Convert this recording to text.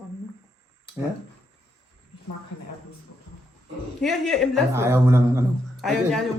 Yeah? Ich mag keine Erdnussbutter. Hier, hier im Löffel. Ay, ayaw mo ng ano. Ayaw niya yung